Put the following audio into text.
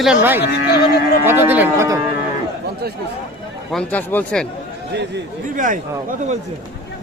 দিলেন ভাই? কত দিলেন? কত? 50 বলছেন? জি ভাই, কত বলছে?